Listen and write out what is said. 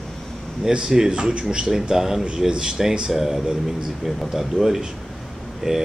Nesses últimos 30 anos de existência da Domingos e Pinho Contadores,